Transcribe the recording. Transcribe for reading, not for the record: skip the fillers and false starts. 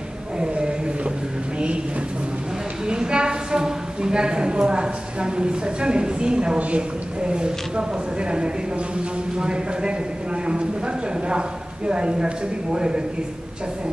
Mail, insomma. Vi ringrazio ancora l'amministrazione, il sindaco che purtroppo stasera mi ha detto non è presente perché non è a Montefalcione, però io la ringrazio di cuore perché ci ha sempre